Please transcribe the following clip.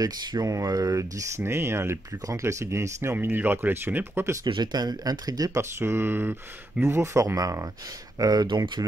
Collection Disney, hein, les plus grands classiques de Disney en 1000 livres à collectionner. Pourquoi? Parce que j'étais intrigué par ce nouveau format, hein. Donc